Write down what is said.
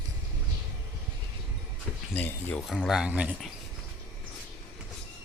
นี่อยู่ข้างล่างนี่